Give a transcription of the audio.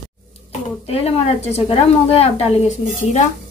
तो तेल हमारा अच्छे से गर्म हो गया, अब डालेंगे इसमें जीरा।